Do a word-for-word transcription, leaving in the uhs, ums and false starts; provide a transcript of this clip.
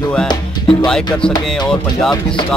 जो है एंजॉय कर सकें और पंजाब की।